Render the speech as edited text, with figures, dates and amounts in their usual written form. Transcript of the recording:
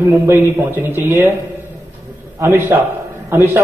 मुंबई नहीं पहुंचनी चाहिए। अमित शाह।